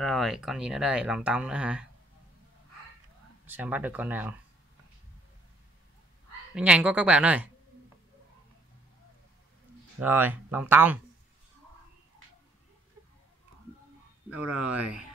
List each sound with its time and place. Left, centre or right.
0.0 s speech: centre
3.4 s speech: centre
6.5 s speech: centre
9.9 s speech: centre
14.6 s speech: centre